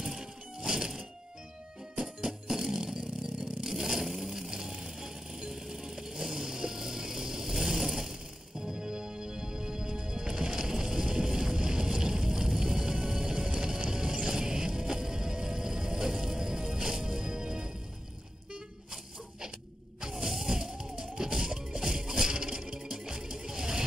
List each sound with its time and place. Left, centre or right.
0.0 s music: centre
2.2 s a sound: centre
3.6 s vehicle: centre
4.2 s music: centre
7.8 s vehicle: centre
8.1 s music: right
20.0 s music: centre